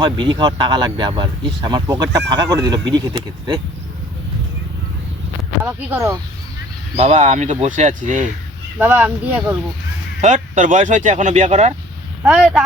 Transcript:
আমার বিড়ি খাওয়ার টাকা লাগবে আবার। ইস, আমার পকেটটা ফাঁকা করে দিল বিড়ি খেতে খেতে রে। বাবা, কি করো? বাবা, আমি তো বসে আছি রে। বাবা, আমি বিয়ে করবো। হট, তোর বয়স হয়েছে এখনো বিয়ে করার? এই।